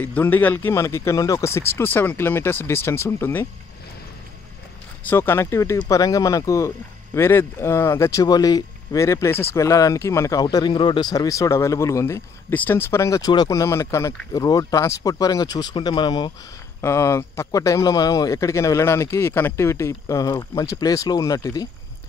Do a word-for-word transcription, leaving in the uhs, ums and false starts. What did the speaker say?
దుండిగల్కి మనకి ఇక్కడ నుండి ఒక six to seven kilometers distance ఉంటుంది. సో కనెక్టివిటీ పరంగా మనకు వేరే గచ్చిబౌలి, వేరే ప్లేసెస్కి వెళ్ళడానికి మనకు outer ring road, service road అవైలబుల్గా ఉంది. డిస్టెన్స్ పరంగా చూడకుండా మనకు connect road transport పరంగా చూసుకుంటే మనము తక్కువ టైంలో మనం ఎక్కడికైనా వెళ్ళడానికి కనెక్టివిటీ మంచి ప్లేస్లో ఉన్నట్టు ఇది.